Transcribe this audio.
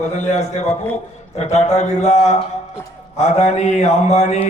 बदलले असते बापू, तर टाटा, बिर्ला, अदानी, अंबानी.